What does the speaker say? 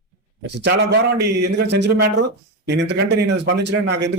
చాలా ఘోరం అండి. ఎందుకంటే సెన్సిటివ్ మ్యాటర్, నేను ఇంతకంటే నేను స్పందించలేను నాకు. ఎందుకు.